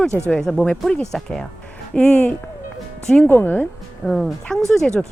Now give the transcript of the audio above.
제조해서 몸에 뿌리기 시작해요. 이 주인공은 향수 제조.